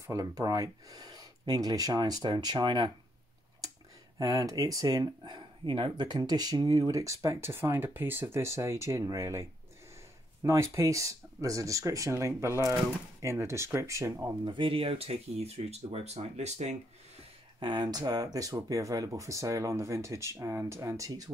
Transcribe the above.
And bright English ironstone china, and it's in, you know, the condition you would expect to find a piece of this age in, really. Nice piece. There's a description link below in the description on the video taking you through to the website listing, and this will be available for sale on the Vintage and Antiques.